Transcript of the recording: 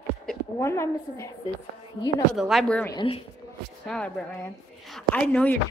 One of my Mrs. S's, you know, the librarian. Not librarian. I know you're.